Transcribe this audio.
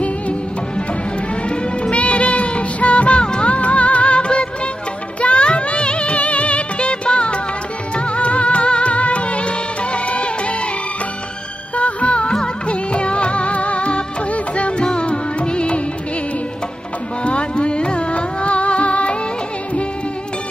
मेरे शबाब के जाने के बाद आए हैं। कहाँ थे आप ज़माने के बाद आए हैं।